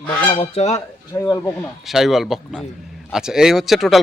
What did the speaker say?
বকনা বাচ্চা, সাইওয়াল বকনা। সাইওয়াল বকনা। আচ্ছা, এই হচ্ছে টোটাল।